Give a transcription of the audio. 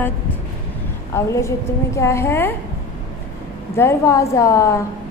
अगले चित्र में क्या है? दरवाज़ा।